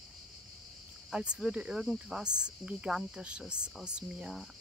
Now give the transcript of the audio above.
Als würde irgendwas Gigantisches aus mir